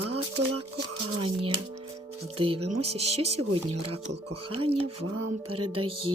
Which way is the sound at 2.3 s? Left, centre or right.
Right.